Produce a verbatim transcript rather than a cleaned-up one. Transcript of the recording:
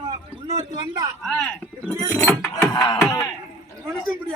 முன்னோர்த்தி வந்தா இப்படியே இவனுக்கும் இப்படி.